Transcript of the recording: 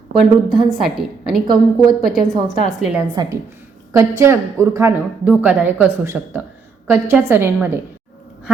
पण वृद्धांसाठी आणि कमकुवत पचनसंस्था असलेल्यांसाठी कच्चे गुरखाणं धोकादायक असू शकतं. कच्च्या चण्यांमध्ये.